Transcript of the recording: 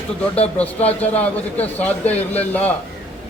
ಇಷ್ಟು ದೊಡ್ಡ ಭ್ರಷ್ಟಾಚಾರ ಆಗೋದಕ್ಕೆ ಸಾಧ್ಯ ಇರಲಿಲ್ಲ.